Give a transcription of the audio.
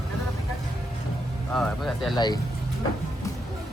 Oh, ano Ate Alay?